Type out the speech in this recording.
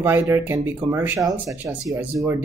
Provider can be commercial, such as your Azure.